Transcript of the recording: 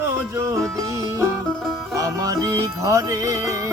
যদি আমারই ঘরে।